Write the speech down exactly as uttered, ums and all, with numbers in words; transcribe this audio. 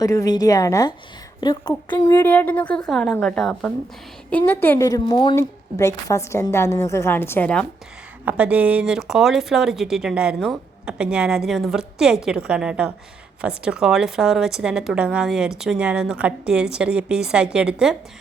ഒരു വീഡിയോ ആണ്. ഒരു കുക്കിംഗ് വീഡിയോ ആയിട്ട് നിങ്ങൾക്ക് കാണാം കേട്ടോ. അപ്പം ഇന്നത്തെ എന്റെ ഒരു മോർണിംഗ് ബ്രേക്ക്ഫാസ്റ്റ് എന്താണെന്ന് നിങ്ങൾക്ക് കാണിച്ചു തരാം. അപ്പം അതേ ഇന്നൊരു കോളിഫ്ലവർ കിട്ടിയിട്ടുണ്ടായിരുന്നു. അപ്പം ഞാൻ അതിനെ ഒന്ന് വൃത്തിയാക്കി എടുക്കുകയാണ് കേട്ടോ. ഫസ്റ്റ് കോളിഫ്ലവർ വെച്ച് തന്നെ തുടങ്ങാമെന്ന് വിചാരിച്ചു. ഞാനൊന്ന് കട്ട് ചെയ്ത് ചെറിയ പീസാക്കി എടുത്ത്.